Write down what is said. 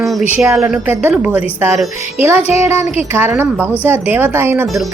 విషయాలను పెద్దలు బోధిస్తారు. ఇలా చేయడానికి కారణం బహుశా దేవత అయిన దుర్గ.